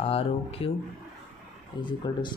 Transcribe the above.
ROQ is equal to.